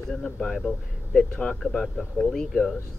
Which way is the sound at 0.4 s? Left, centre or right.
Centre.